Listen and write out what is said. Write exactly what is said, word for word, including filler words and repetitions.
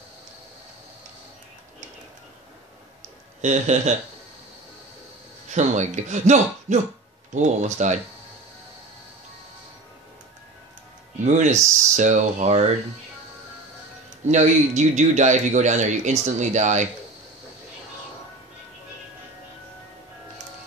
Oh my god. No! No! Oh, almost died. Moon is so hard. No, you, you do die if you go down there. You instantly die.